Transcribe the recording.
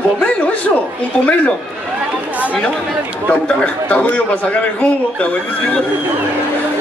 ¿Pomelo eso? Un pomelo. Mira. Está jodido para sacar el jugo. Está buenísimo.